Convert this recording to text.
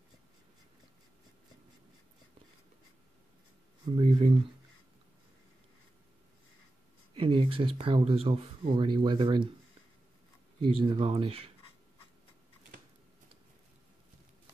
Removing any excess powders off or any weathering using the varnish.